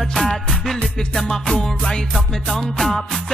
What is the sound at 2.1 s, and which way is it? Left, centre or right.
Music, centre.